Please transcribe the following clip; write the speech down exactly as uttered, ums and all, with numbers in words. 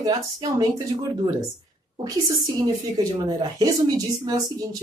Hidratos e aumenta de gorduras. O que isso significa de maneira resumidíssima é o seguinte.